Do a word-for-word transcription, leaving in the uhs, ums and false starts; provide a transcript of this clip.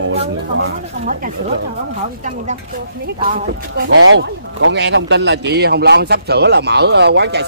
Con mở trà sữa rồi ủng hộ trăm trăm biết rồi. Cô, con nghe thông tin là chị Hồng Loan sắp sửa là mở quán trà.